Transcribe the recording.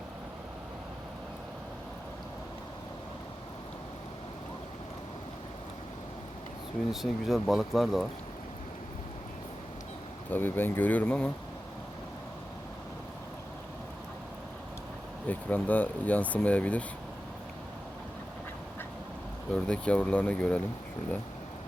Suyun içinde güzel balıklar da var. Tabii ben görüyorum ama ekranda yansımayabilir. Ördek yavrularını görelim şurada.